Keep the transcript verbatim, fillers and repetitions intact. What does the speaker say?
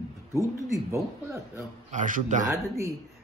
Tudo de bom coração. Ajudar. Nada de...